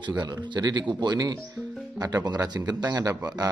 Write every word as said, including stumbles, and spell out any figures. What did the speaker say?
Juga, Lur. Jadi di Kupuk ini ada pengrajin genteng, ada.